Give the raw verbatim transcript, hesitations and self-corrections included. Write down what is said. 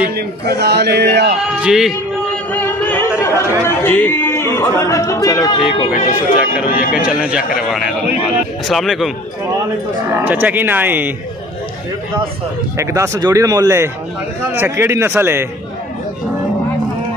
जी जी चलो ठीक हो गए दोस्तों, चेक करो जी, अगे चलने चेक करवाना है। अस्सलाम वालेकुम चाचा, की नां है? एक दस जोड़ी दा मुल्ल है। अच्छा, केड़ी नस्ल है?